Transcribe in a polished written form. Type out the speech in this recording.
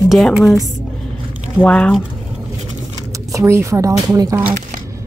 Dentless. Wow. 3 for $1.25.